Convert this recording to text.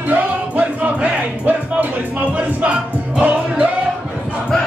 Lord, what is my value? What is my, what is my, what is my? Oh Lord, what is my value?